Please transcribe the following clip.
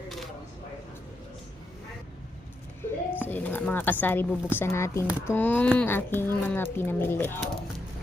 So yun nga mga kasari, bubuksan natin itong aking mga pinamili.